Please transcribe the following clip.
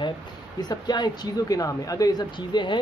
है, ये सब क्या है, चीज़ों के नाम है। अगर ये सब चीज़ें हैं।